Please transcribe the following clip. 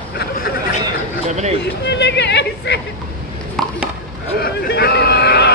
7-8. That nigga.